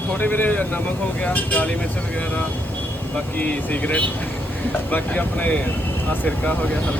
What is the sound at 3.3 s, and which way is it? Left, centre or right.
Speech, left.